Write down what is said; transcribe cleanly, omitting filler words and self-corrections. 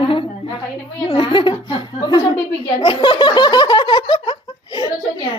Kakainin mo yan, ha? Huwag mo siyang bibigyan. Meron siya niyan.